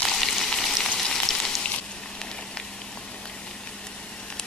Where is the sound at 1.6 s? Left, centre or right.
Centre.